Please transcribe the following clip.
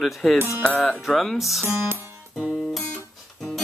His drums.